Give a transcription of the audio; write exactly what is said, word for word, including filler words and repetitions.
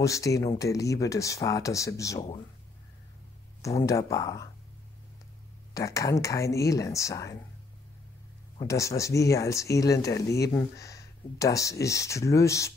Ausdehnung der Liebe des Vaters im Sohn. Wunderbar. Da kann kein Elend sein. Und das, was wir hier als Elend erleben, das ist lösbar.